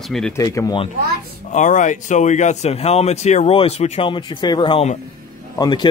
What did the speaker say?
Me to take him one. What? All right, so we got some helmets here. Royce, which helmet's your favorite helmet on the kids?